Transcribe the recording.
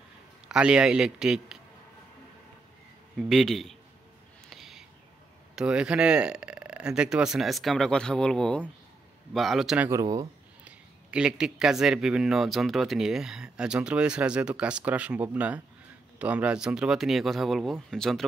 Alia electric BD. তো এখানে দেখতে পাচ্ছেন, আজকে আমরা কথা বলবো বা আলোচনা করব ইলেকট্রিক কাজের বিভিন্ন যন্ত্রপাতি নিয়ে। যন্ত্রপাতি ছাড়া যেহেতু কাজ করা সম্ভব না, তো আমরা যন্ত্রপাতি নিয়ে কথা বলবো।